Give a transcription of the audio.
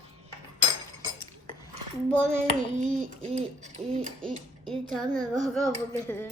이번에는 이 전을 먹어보겠습니다.